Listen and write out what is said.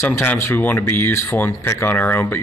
Sometimes we want to be useful and pick on our own, but